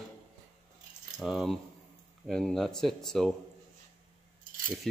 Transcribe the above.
And that's it. So if you